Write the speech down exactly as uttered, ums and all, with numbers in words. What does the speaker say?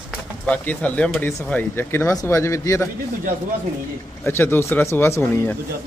बाकी थल्ले बड़ी सफाई जे। किन्नवां सूआ जे वीर जी एह्दा? वीर जी दूजा सूआ सुनी जी। अच्छा, दूसरा सूआ सुनी है। दूजा।